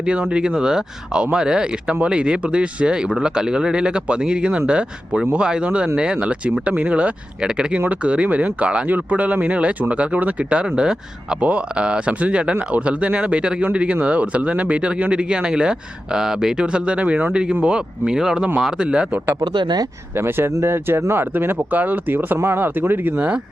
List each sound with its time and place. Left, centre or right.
0.0 s speech: centre
20.1 s speech: right